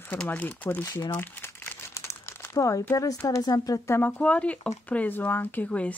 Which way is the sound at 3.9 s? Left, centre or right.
Left.